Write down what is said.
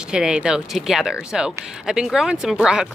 Today though, together. So I've been growing some broccoli.